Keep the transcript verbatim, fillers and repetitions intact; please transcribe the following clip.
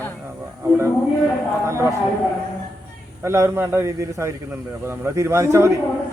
അവിടെ നല്ല ഭക്ഷണം എല്ലാവരും വേണ്ട രീതിയിൽ സഹകരിക്കുന്നുണ്ട്. അപ്പോൾ നമ്മൾ തീരുമാനിച്ചാൽ മതി.